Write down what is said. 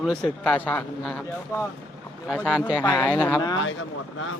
รู้สึกตาชาญนะครับ เดี๋ยวก็ ตาชาญใจหายนะครับ ไปกันหมดนะ